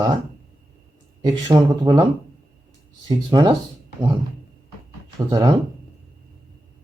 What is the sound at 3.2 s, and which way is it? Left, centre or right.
Speech, centre.